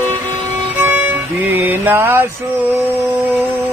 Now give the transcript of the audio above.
বিনাশু।